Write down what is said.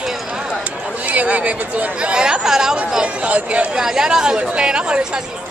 You get me for $200. And I thought I was gonna fuck it. Y'all don't understand. I'm gonna try to get.